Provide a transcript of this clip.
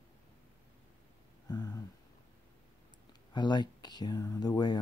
I like the way